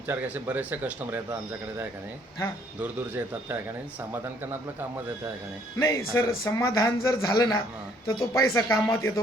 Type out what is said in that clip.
चार असे बरेचसे कस्टमर येतात आमच्याकडे त्या ठिकाणी. दूर दूरचे येतात त्या ठिकाणी. समाधान करणं आपलं कामच आहे त्या ठिकाणी. नाही सर, समाधान जर झालं ना तर तो पैसा कामात येतो.